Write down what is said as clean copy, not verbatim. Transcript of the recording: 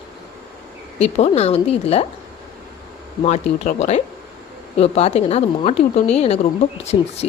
இப்போது நான் வந்து இதில் மாட்டி விட்டுற போகிறேன். இப்போ பார்த்தீங்கன்னா அது மாட்டி விட்டோன்னே எனக்கு ரொம்ப பிடிச்சிருந்துச்சி.